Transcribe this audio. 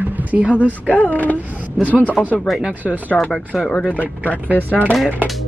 See how this goes. This one's also right next to a Starbucks, so I ordered like breakfast at it.